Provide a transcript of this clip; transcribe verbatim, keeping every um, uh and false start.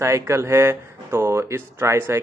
Cycle है। तो इस ट्राई साइकिल।